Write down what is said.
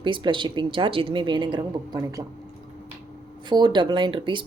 Rupees plus shipping charge. இதுவுமே வேணுங்கிறவங்க book பண்ணிக்கலாம். 499 rupees.